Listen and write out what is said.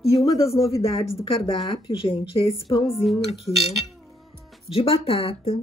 E uma das novidades do cardápio, gente, é esse pãozinho aqui, de batata.